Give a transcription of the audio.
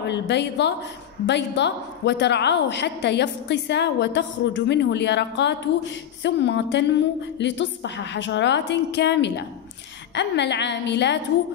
البيضة وترعاه حتى يفقس وتخرج منه اليرقات، ثم تنمو لتصبح حشرات كاملة. أما العاملات.